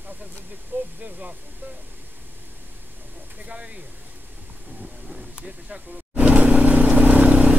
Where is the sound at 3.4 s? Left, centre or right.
Right.